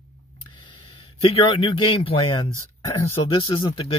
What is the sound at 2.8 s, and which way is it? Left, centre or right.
Speech, centre.